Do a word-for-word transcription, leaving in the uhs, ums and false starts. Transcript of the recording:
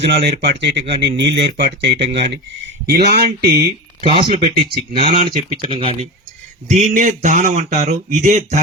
భోజనాలు ఏర్పాటు చేయటం కానీ, నీళ్లు ఏర్పాటు చేయటం కానీ, ఇలాంటి క్లాసులు పెట్టించి జ్ఞానాన్ని చెప్పించడం కానీ, దీన్నే దానం అంటారు. ఇదే.